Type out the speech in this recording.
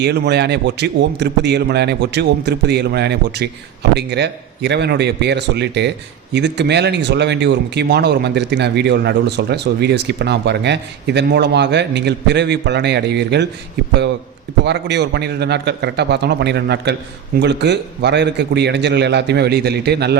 ஏழுமலையானே போற்றி, ஓம் திருப்பதி ஏழுமலையானே போற்றி, ஓம் திருப்பதி ஏழுமலையானே போற்றி அப்படிங்கிற இறைவனுடைய பேரை சொல்லிவிட்டு இதுக்கு மேலே நீங்கள் சொல்ல வேண்டிய ஒரு முக்கியமான ஒரு மந்திரத்தை நான் வீடியோவில் நடுவில் சொல்கிறேன். So video skip பண்ணாமல் பாருங்கள். இதன் மூலமாக நீங்கள் பிறவி பலனை அடைவீர்கள். இப்போ வரக்கூடிய ஒரு 12 நாட்கள் கரெக்டாக பார்த்தோம்னா 12 நாட்கள் உங்களுக்கு வர இருக்கக்கூடிய இடைஞ்சல்கள் எல்லாத்தையுமே வெளியே தள்ளிட்டு நல்ல